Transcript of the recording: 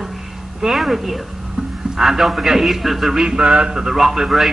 There with you. And don't forget, Easter's the rebirth of the Rock Liberation.